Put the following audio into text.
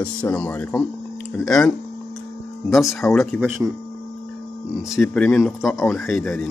السلام عليكم. الآن درس حول كيفاش نسيبريمي النقطة أو نحيدها. هذه.